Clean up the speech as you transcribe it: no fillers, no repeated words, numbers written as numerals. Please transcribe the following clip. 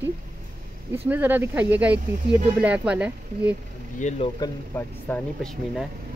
इसमें ज़रा दिखाइएगा एक पीस, ये जो ब्लैक वाला है, ये लोकल पाकिस्तानी पश्मीना है।